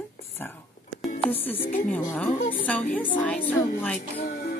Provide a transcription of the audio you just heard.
So this is Kamillo. So his eyes are like